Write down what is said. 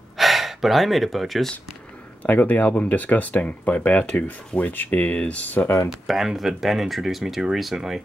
But I made a purchase. I got the album Disgusting by Beartooth, which is a band that Ben introduced me to recently.